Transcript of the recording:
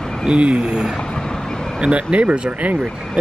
And the neighbors are angry.